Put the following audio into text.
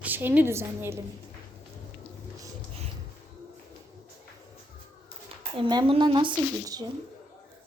Şeyini düzenleyelim. Ben buna nasıl gireceğim?